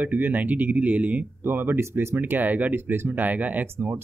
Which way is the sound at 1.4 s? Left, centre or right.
Right.